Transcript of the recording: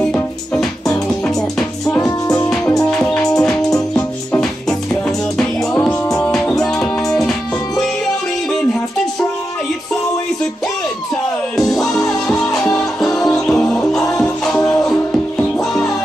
I wake at the twilight. It's gonna be alright. We don't even have to try. It's always a good time.